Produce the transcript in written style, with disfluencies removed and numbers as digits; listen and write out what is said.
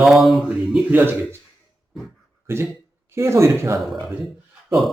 이런 그림이 그려지겠지. 그지? 계속 이렇게 가는 거야. 그지? 그럼.